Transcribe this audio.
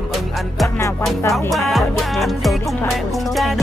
Bác nào quan tâm thì hãy gọi điện đến số điện thoại của shop.